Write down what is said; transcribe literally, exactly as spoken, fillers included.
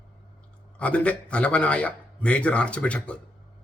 അതിന്റെ തലവനായ major arch bishop.